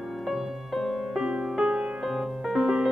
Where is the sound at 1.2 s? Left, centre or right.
Right.